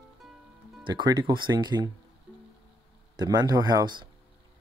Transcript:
The critical thinking, the mental health.